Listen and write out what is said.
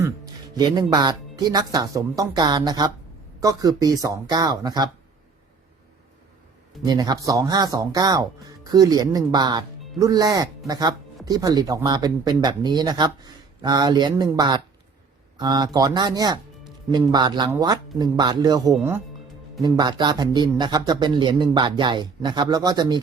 เหรียญ1บาทที่นักสะสมต้องการนะครับ ก็คือปี 29 นะครับ นี่นะครับ 2529 คือเหรียญ1บาทรุ่นแรกนะครับ ที่ผลิตออกมาเป็นแบบนี้นะครับ เหรียญ1บาท ก่อนหน้านี้1บาทหลังวัด 1 บาทเรือหงส์1บาทตราแผ่นดินนะครับ จะเป็นเหรียญ1บาทใหญ่นะครับ แล้วก็จะมี